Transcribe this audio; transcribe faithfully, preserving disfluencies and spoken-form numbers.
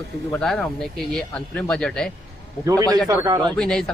क्योंकि बताया ना हमने कि ये अंतरिम बजट है, जो भी नई सरकार जो भी नई।